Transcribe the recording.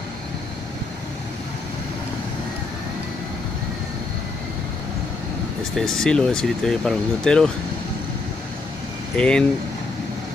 Este es Siloé City TV para el mundo entero en